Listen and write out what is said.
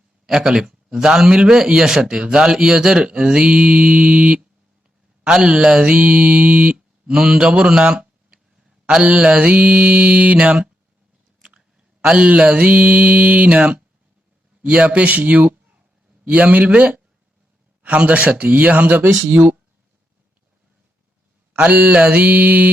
এক আলিফ। জাল মিলবে ইয়ার সাথে, জাল ইয়াজের জি, আল্লাযী, নুন জবর না, আল্লাযীনা, আল্লাযীনা, ইয়া পেশ ইউ, ইয়া মিলবে হামজার সাথে, ইয়া হামজা পেশ ইউ, আল্লাযীনা।